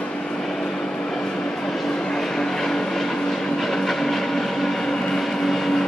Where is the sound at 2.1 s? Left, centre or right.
Centre.